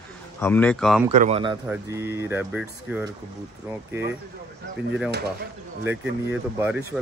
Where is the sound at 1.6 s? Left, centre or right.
Centre.